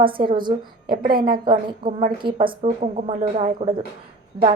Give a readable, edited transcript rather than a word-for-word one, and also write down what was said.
అమావాస్య రోజు ఎప్పుడైనా కానీ గుమ్మడికి పసుపు కుంకుమలు రాయకూడదు.